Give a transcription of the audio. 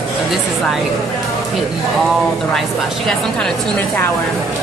So this is like hitting all the right spots. She got some kind of tuna tower.